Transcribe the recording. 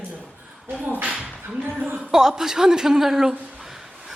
어머, 벽난로. 어, 아빠 좋아하는 벽난로.